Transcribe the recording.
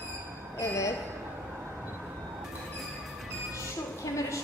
Evet. Şu kemeri.